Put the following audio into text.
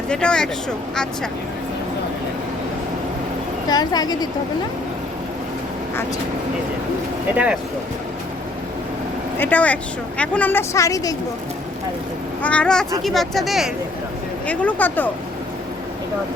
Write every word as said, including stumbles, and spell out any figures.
এটাও একশো। আচ্ছা, চার্জ আগে দিতে হবে না? আচ্ছা, এই যে, এটাও একশো। এটাও একশো। এখন আমরা শাড়ি দেখব। আরও আছে কি বাচ্চাদের? এগুলো কত? এটা হচ্ছে।